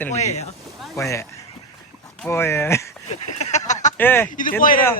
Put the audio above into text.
പോയേ പോയേ. ഏ. ഇത്.